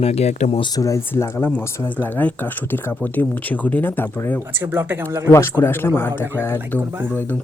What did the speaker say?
আগে একটা ময়শ্চারাইজ লাগালাম, ময়শ্চারাইজ লাগাই সুতির কাপড় দিয়ে মুছে ঘুরিয়ে নিলাম, তারপরে আজকে ব্লগটা কেমন লাগলো ওয়াশ করে আসলাম। আর দেখো একদম পুরো একদম।